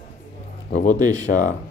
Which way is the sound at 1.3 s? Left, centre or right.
Left.